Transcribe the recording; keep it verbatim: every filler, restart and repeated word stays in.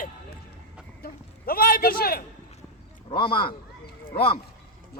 Давай, біжи! Рома! Ром!